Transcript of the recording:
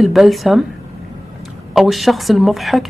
البلسم أو الشخص المضحك.